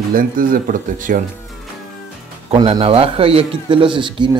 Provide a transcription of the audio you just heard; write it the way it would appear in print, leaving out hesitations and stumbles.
Lentes de protección. Con la navaja ya quité las esquinas.